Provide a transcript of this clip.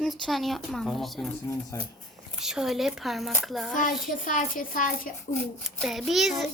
Lütfen yapmam. Parmaklarını sinini say. Şöyle parmaklar. Serçe serçe serçe u. Biz.